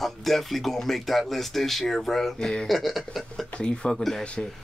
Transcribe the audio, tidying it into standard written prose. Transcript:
I'm definitely gonna make that list this year, bro. Yeah. So you fuck with that shit.